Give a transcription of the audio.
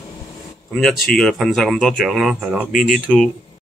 咁一次佢就噴晒咁多槳咯，係咯，Mini Two。